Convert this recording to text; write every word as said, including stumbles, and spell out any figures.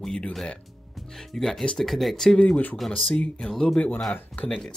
when you do that. You got instant connectivity, which we're gonna see in a little bit when I connect it.